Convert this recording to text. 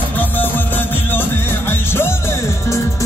Rabe were dîlanê Eyşanê.